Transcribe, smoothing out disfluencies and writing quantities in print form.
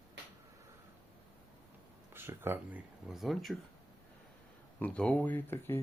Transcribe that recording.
Шикарний вазончик. Довгий такий.